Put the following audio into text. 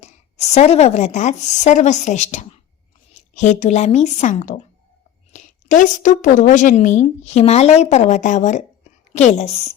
सर्व व्रतात सर्वश्रेष्ठ, हे तुला मी सांगतो. तेच तू पूर्वजन्मी हिमालय पर्वतावर केलंस.